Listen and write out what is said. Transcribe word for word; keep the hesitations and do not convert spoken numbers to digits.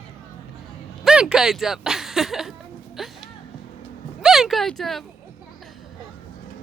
Ben kayacağım. Ben kayacağım.